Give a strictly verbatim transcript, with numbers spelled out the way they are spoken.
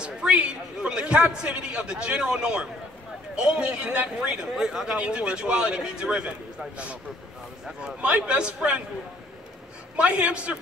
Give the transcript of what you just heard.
Freed from the captivity of the general norm. Only in that freedom can individuality be driven. My best friend, my hamster.